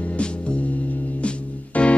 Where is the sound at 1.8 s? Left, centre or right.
Left.